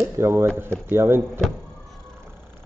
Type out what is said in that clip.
Y vamos a ver que efectivamente.